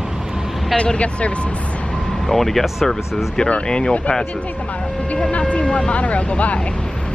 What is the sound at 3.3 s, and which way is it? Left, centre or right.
Speech, left.